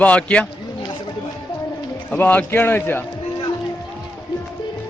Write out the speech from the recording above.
ബാക്കിയാ, ബാക്കിയാണോ വെച്ചാ?